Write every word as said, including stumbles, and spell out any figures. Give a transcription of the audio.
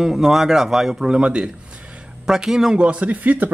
não agravar aí o problema dele. Para quem não gosta de fita,